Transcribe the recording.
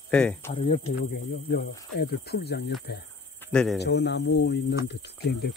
네. 바로 옆에 여기 요 애들 풀장 옆에. 네네네. 저 나무 있는데 두 개인데.